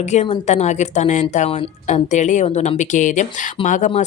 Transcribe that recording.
ಆರೋಗ್ಯವಂತನಾಗಿರ್ತಾನೆ ಅಂತೇಳಿ ಒಂದು ನಂಬಿಕೆ ಇದೆ. ಮಾಘ ಮಾಸ.